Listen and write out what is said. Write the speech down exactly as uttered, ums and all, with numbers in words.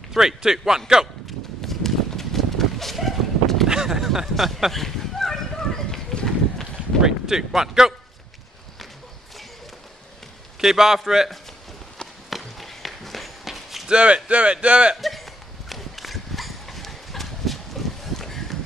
Three, two, one, go. Three, two, one, go. Keep after it. Do it, do it, do it.